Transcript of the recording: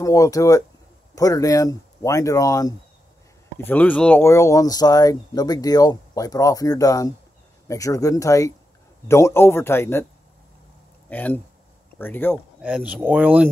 Some oil to it, put it in, wind it on. If you lose a little oil on the side, no big deal. Wipe it off when you're done. Make sure it's good and tight. Don't over tighten it. And ready to go. Adding some oil in.